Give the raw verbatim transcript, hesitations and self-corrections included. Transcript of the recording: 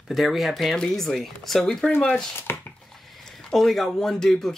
But there we have Pam Beesly. So we pretty much only got one duplicate.